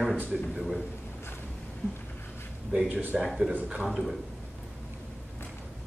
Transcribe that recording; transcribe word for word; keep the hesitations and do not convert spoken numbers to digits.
Parents didn't do it. They just acted as a conduit.